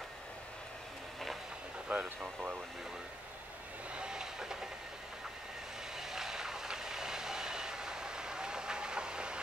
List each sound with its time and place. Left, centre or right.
1.9 s speech: right
3.9 s vehicle: centre
5.9 s vehicle: centre